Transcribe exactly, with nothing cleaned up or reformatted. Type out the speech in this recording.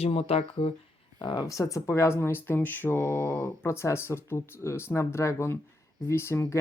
Так, е, все це пов'язано із тим, що процесор тут е, Snapdragon вісім.